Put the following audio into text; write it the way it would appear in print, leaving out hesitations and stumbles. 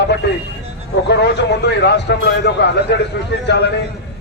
కాబట్టి ఒక రోజు ముందు ఈ రాష్ట్రంలో ఏదో ఒక అలజడి సృష్టించాలని.